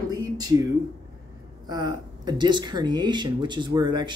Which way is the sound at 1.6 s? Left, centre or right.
Centre.